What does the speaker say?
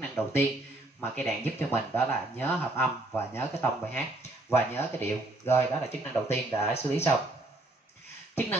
Năng đầu tiên mà cây đàn giúp cho mình đó là nhớ hợp âm và nhớ cái tông bài hát và nhớ cái điệu. Rồi đó là chức năng đầu tiên đã xử lý xong. Chức năng.